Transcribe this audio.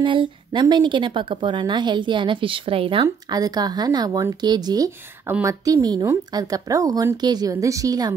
நம்ம இன்றைக்கி என்ன பார்க்க போகிறோன்னா ஹெல்த்தியான ஃபிஷ் ஃப்ரை தான். அதுக்காக நான் 1 kg மத்தி மீனும் அதுக்கப்புறம் 1 kg வந்து ஷீலா.